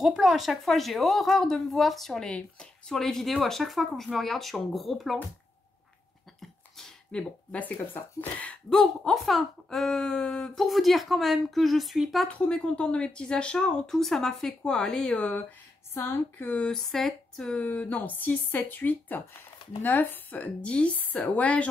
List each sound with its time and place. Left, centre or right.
0.0 s speech: centre
7.1 s a woman's voice: centre
8.6 s speech: centre
10.6 s speech: centre
12.3 s speech: centre
15.9 s a woman's voice: left
16.5 s speech: centre
17.6 s a woman's voice: left